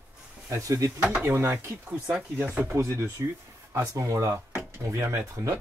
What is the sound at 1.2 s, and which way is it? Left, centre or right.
Speech, right.